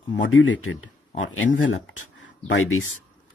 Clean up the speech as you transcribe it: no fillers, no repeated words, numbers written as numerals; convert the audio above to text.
modulated or enveloped by this